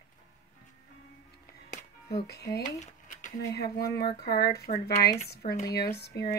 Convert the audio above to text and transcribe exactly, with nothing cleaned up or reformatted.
Okay, can I have one more card for advice for Leo, Spirit?